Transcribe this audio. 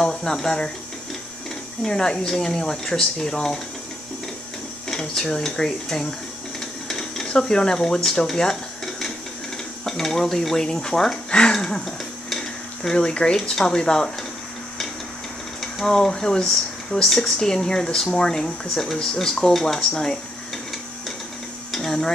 If not better. And you're not using any electricity at all. So it's really a great thing. So if you don't have a Woodstove yet, what in the world are you waiting for? They're really great. It's probably about, oh, it was 60 in here this morning because it was cold last night. And right